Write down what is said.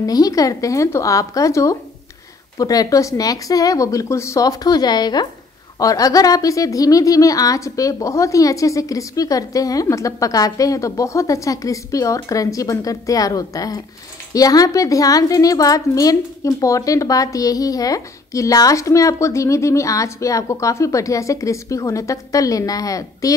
नहीं करते हैं तो आपका जो पोटैटो स्नैक्स है वो बिल्कुल सॉफ्ट हो जाएगा। और अगर आप इसे धीमे धीमे आंच पे बहुत ही अच्छे से क्रिस्पी करते हैं, मतलब पकाते हैं, तो बहुत अच्छा क्रिस्पी और क्रंची बनकर तैयार होता है। यहाँ पे ध्यान देने बात, मेन इम्पॉर्टेंट बात यही है कि लास्ट में आपको धीमी धीमी आंच पे आपको काफ़ी बढ़िया से क्रिस्पी होने तक तल लेना है। तेल।